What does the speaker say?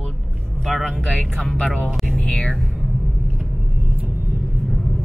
Barangay Cambaro in here.